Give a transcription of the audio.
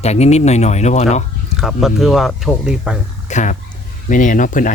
แตกนิดๆหน่อยๆเนาะพ่อเนาะ ครับก็ถือว่าโชคดีไป ครับ ไม่แน่เนาะเพิ่น